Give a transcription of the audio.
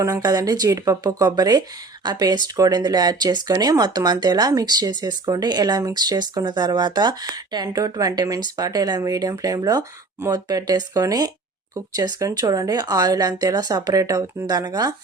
కదండి జీడిపప్పు కొబ్బరి ఆ పేస్ట్ కూడా ఇందులో యాడ్ చేసుకొని మొత్తం అంతా ఇలా మిక్స్ చేసేసుకోండి. ఇలా మిక్స్ చేసుకున్న తర్వాత 10 to 20 minutes పాటు ఇలా మీడియం ఫ్లేమ్లో మూత పెట్టేసుకొని కుక్ చేసుకొని చూడండి, ఆయిల్ అంతా ఇలా సపరేట్ అవుతుంది అనగా.